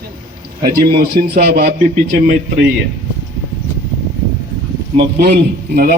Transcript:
हाजी मोहसिन साहब, आप भी पीछे मत रहिए। मकबूल नदा।